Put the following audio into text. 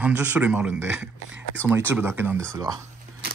30種類もあるんで、その一部だけなんですが。